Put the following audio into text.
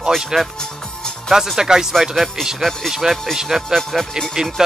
Euch Rap. Das ist der Geistweit Rap. Ich Rap, ich Rap, ich Rap, Rap, Rap im Internet.